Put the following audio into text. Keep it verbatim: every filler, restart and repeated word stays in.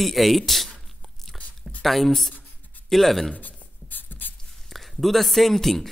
Eight times eleven. Do the same thing.